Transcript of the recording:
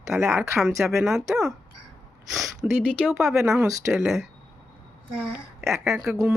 তাহলে আর খামচাবে না তো? দিদিকেও পাবে না হোস্টেলে? একা একা ঘুমো।